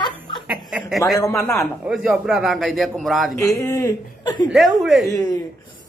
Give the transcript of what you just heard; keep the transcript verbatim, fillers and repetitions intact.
Magego manana. Ũcio brother Ngai nĩekũmũrathima. Ĩĩ. Rĩu rĩ. Ĩĩ.